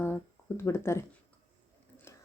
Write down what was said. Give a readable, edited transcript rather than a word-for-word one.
ಕೂತ್ಬಿಡ್ತಾರೆ.